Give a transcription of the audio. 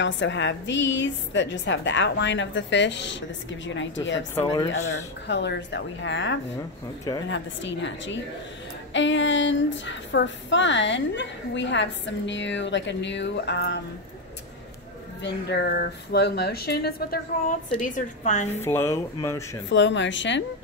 I also have these that just have the outline of the fish. This gives you an idea of some of the other colors that we have. Yeah, okay. And have the Steinhatchee. And for fun, we have some new, like a new vendor, Flow Motion is what they're called. So these are fun. Flow Motion. Flow Motion.